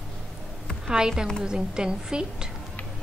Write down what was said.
Height I'm using 10 feet.